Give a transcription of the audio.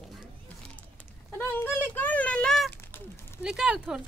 रंगा निकाल ना ला, निकाल थोड़।